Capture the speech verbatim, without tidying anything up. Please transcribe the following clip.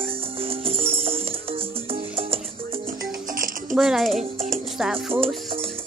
But I choose that first.